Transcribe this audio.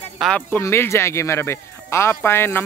आपको मिल जाएंगी मेरे भाई। आप आए।